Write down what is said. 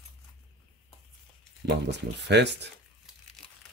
Machen das mal fest.